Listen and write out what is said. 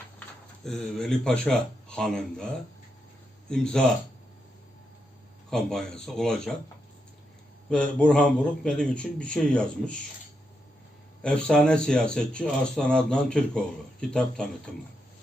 Veli Paşa Hanı'nda imza kampanyası olacak. Ve Burhan Buruk benim için bir şey yazmış. Efsane siyasetçi Arslan Adnan Türkoğlu kitap tanıtımı.